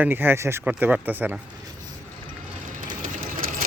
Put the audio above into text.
খায় শেষ করতে পারতেছে না।